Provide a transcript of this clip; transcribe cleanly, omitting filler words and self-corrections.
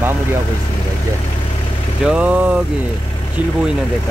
마무리하고 있습니다. 이제 저기 길 보이는 데까지.